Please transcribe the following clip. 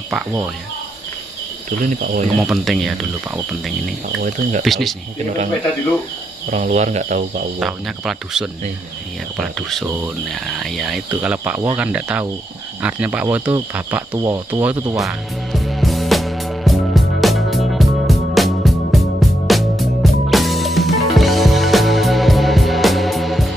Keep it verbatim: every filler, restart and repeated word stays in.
Pak Wo ya. Dulu ini Pak Wo ya. Ngomong penting ya dulu Pak Wo penting ini. Pak Wo itu nggak tahu, bisnis nih. Mungkin orang orang luar nggak tahu Pak Wo. Tahunya kepala dusun. Iya, iya kepala dusun. Ya, ya itu kalau Pak Wo kan nggak tahu. Artinya Pak Wo itu bapak tua, tua itu tua.